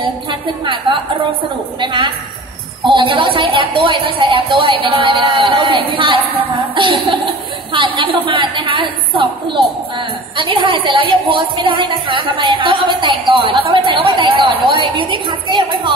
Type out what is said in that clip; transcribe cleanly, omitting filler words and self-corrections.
ถ้าขึ้นมาก็ร่วมสนุกนะคะ โอ้โหต้องใช้แอปด้วยต้องใช้แอปด้วยไม่ได้ไม่ได้ไม่ได้ ผ่านแอปประมาณนะคะสองตลบ อันนี้ถ่ายเสร็จแล้วยังโพสต์ไม่ได้นะคะ ทำไมคะ ต้องเอาไปแต่งก่อน ต้องไปแต่ง ต้องไปแต่งก่อนด้วย Beauty Plus ก็ยังไม่พอ